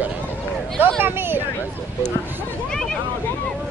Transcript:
Go, Camille.